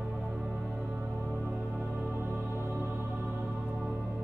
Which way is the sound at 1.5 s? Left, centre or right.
Centre.